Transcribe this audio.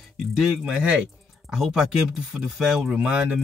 You dig, man? Hey, I hope I came through for the fan. Reminding.